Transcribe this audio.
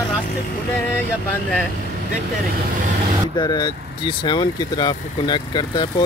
रास्ते खुले हैं या बंद हैं, देखते रहिए। इधर G7 की तरफ कनेक्ट करता है।